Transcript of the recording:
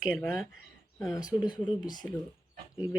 ಅಲ್ವಾ, ಸುಡು ಸುಡು ಬಿಸಿಲು.